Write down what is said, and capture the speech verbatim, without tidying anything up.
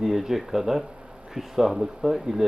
Diyecek kadar küstahlıkta ileri.